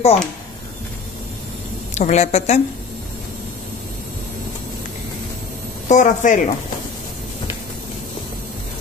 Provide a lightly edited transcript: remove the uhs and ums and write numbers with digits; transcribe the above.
Λοιπόν, το βλέπετε. Τώρα θέλω.